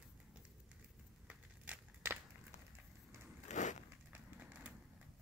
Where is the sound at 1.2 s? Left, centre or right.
Right.